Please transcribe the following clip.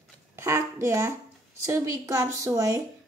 ภาคเหนือ ซึ่งมีความสวย